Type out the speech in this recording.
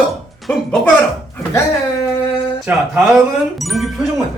그럼 먹방하러 갑니다. 자, 다음은 민규 표정 만들.